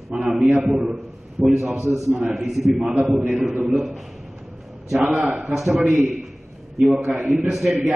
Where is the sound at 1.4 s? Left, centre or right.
Centre.